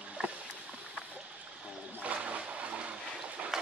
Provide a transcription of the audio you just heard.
(no speech)